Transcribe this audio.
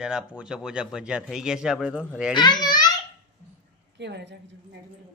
એના પોચા પોચા ભજીયા થઈ ગયા છે આપણે તો રેડી. કેવાય?